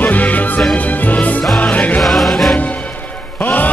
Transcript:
Gorice, u stare grade.